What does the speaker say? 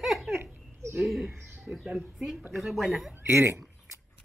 Sí, porque soy buena. Mire.